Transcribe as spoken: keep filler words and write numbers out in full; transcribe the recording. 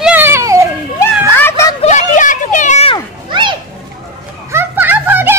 आतंकवादी आ चुके हैं। हम पास हो गए।